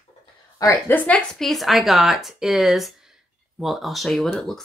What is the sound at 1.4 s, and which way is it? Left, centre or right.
A woman's voice, centre.